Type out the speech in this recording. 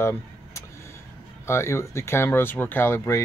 The cameras were calibrated.